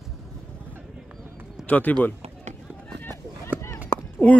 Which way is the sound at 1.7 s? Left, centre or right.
Left.